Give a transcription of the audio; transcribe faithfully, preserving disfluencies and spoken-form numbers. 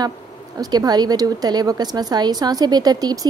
आप। उसके भारी वजूद तले वो कसमसाई, सांसें बेतरतीब सी।